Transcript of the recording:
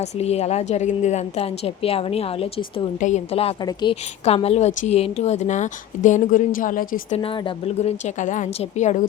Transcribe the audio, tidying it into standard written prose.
అసలు ఎలా జరిగింది ఇదంతా అని చెప్పి అవని ఆలోచిస్తూ ఉంటే ఇంతలో అక్కడికి కమల్ వచ్చి ఏంటి వదిన దేని గురించి ఆలోచిస్తున్నా, డబ్బుల గురించే కదా అని చెప్పి అడుగుతాడు.